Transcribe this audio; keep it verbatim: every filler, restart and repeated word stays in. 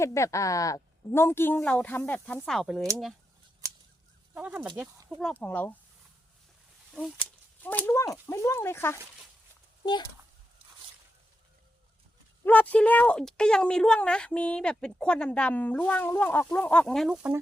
ห็ดแบบอ่าโน้มกิ่งเราทำแบบทำเสาไปเลยไง เราก็ทำแบบนี้ทุกรอบของเรา อืมไม่ร่วง ไม่ร่วงเลยค่ะ เนี่ย รอบที่แล้วก็ยังมีร่วงนะ มีแบบเป็นควันดำๆร่วงร่วงออกร่วงออกไงลูกมันนะ